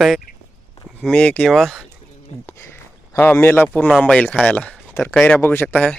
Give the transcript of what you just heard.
मे किंवा हां मेला पूर्ण आंबा येईल खायला. तर कैऱ्या बघू शकता.